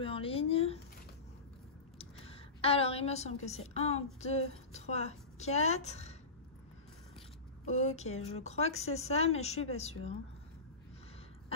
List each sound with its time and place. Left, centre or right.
0.0 s speech: centre
2.0 s a woman's voice: left
7.6 s speech: left